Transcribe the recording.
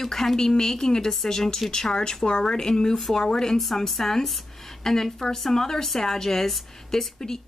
You can be making a decision to charge forward and move forward in some sense. And then for some other Sages, this